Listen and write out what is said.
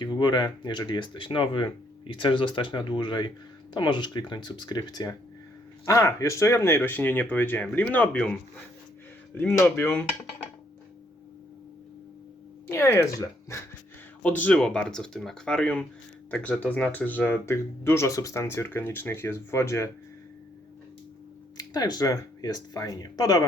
W górę, jeżeli jesteś nowy i chcesz zostać na dłużej, to możesz kliknąć subskrypcję. A, jeszcze jednej roślinie nie powiedziałem. Limnobium. Limnobium nie jest źle. Odżyło bardzo w tym akwarium, także to znaczy, że tych dużo substancji organicznych jest w wodzie. Także jest fajnie. Podoba